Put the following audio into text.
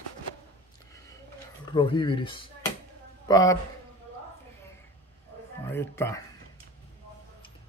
Rojibiris. Pap. Ahí está.